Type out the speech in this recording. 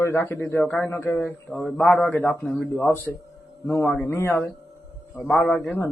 રાખી દીધી, હવે કાંઈ ન કહેવાય. તો હવે 12 વાગે જ આપને વિડીયો આવશે, 9 વાગે નહીં આવે. હવે 12 વાગે.